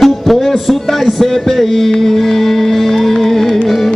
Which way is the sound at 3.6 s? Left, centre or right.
Centre.